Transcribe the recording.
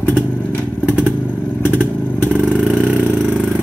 (no speech)